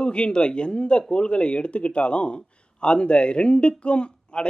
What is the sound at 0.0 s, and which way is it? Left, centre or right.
Speech, left.